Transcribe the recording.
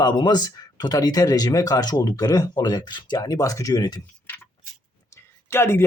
Cevabımız totaliter rejime karşı oldukları olacaktır. Yani baskıcı yönetim. Geldik.